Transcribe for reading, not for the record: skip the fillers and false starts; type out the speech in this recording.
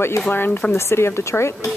What you've learned from the city of Detroit?